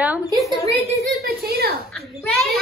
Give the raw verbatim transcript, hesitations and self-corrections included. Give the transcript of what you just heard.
This is bread. This is potato. Bread.